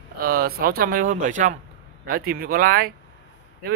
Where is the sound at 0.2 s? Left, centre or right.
Right.